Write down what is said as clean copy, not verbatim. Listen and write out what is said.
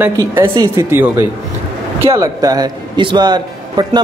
की ऐसी स्थिति हो गई। क्या लगता है इस बार पटना?